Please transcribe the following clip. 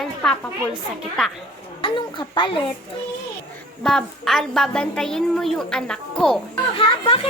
Papapulsa kita. Anong kapalit? Babantayin mo yung anak ko. Ha? Bakit?